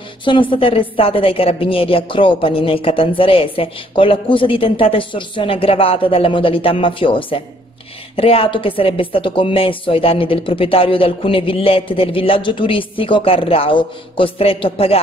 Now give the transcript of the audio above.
Sono state arrestate dai carabinieri a Cropani, nel Catanzarese, con l'accusa di tentata estorsione aggravata dalle modalità mafiose. Reato che sarebbe stato commesso ai danni del proprietario di alcune villette del villaggio turistico Carrao, costretto a pagare.